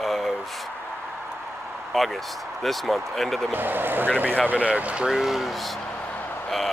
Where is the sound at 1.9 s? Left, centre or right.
Centre.